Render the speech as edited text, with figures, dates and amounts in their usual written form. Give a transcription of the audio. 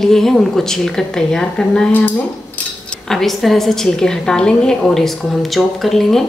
लिए हैं, उनको छील कर तैयार करना है हमें। अब इस तरह से छिलके हटा लेंगे और इसको हम चॉप कर लेंगे।